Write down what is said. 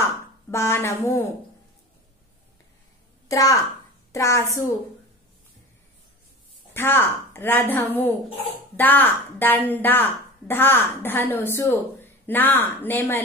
బాణము, త్ర త్రాసు, థ రథము, ద దండ, ధ ధనుసు, నా నెమలి.